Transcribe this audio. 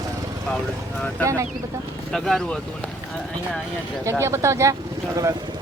Powder. ક્યાં નાખી બતાવ. તગારું હતું ને અહીંયા છે. જગ્યા બતાવ જા.